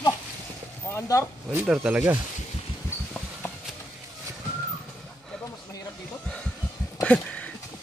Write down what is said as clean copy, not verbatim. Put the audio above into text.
Maandar. Andar talaga. Diba mas mahirap dito?